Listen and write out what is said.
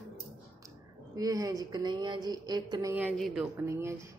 ये है जी कन्हैया जी, एक कन्हैया जी, दो कन्हैया जी।